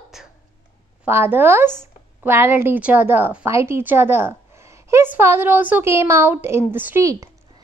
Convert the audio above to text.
Fathers quarreled each other, fight each other. His father also came out in the street.